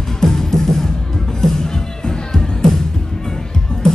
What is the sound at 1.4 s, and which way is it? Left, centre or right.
Music, centre.